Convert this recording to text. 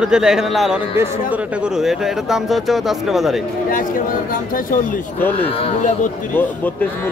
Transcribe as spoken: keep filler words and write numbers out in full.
এখানে লাল অনেক বেশ সুন্দর একটা গরু, এটা এটার দাম হচ্ছে কত আজকের বাজারে? আজকের বাজারে দাম চাই চল্লিশ। চল্লিশ, বত্রিশ। বত্রিশ।